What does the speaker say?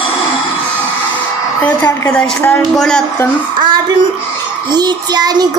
Evet arkadaşlar, gol attım. Abim Yiğit yani.